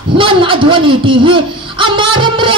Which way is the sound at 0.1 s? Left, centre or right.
Centre.